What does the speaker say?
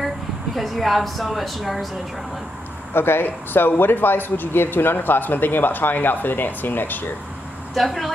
Because you have so much nerves and adrenaline. Okay, so what advice would you give to an underclassman thinking about trying out for the dance team next year? Definitely.